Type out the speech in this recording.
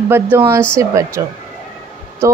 बद्दुआओं से बचो। तो।